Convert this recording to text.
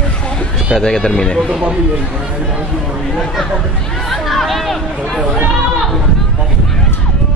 Espérate que termine.